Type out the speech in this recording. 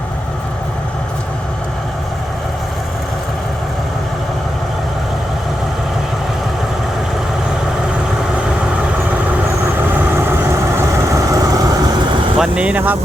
วันนี้นะครับ